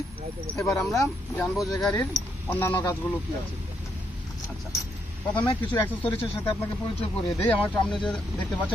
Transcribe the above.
এবার আমরা জানবো যে গাড়ির অন্যান্য কাজগুলো কি আছে। আচ্ছা, প্রথমে কিছু অ্যাক্সেসরিজের সাথে আপনাকে পরিচয় করিয়ে দিই। আমার সামনে যে দেখতে পাচ্ছেন।